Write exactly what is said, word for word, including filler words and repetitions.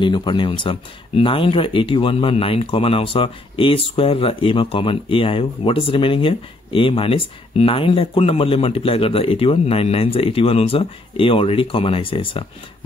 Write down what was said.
लिनुपर्ने हुन्छ। नाइन र एटी वानमा नाइन कमन आउँछ, ए स्क्वायर र एमा कमन ए आयो। What is remaining here? A minus नाइनलाई कुन नम्बरले मल्टिप्लाई गर्दा eighty one? Nine nine चाहिँ एटी वान हुन्छ। ए अलरेडी कमन आइसकेको छ।